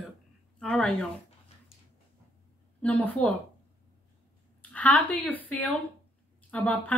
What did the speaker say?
All right, y'all. Number 4. How do you feel about